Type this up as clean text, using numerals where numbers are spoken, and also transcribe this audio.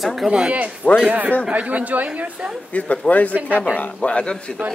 So come on. Yes. Where is the film? Are you enjoying yourself? Yes, but where is the camera? Well, I don't see the